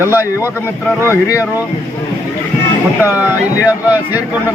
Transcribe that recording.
ಎಲ್ಲ ಯುವಕ ಮಿತ್ರರು, ಹಿರಿಯರು ಮತ್ತು ಇಲ್ಲಿ ಎಲ್ಲ ಸೇರಿಕೊಂಡು.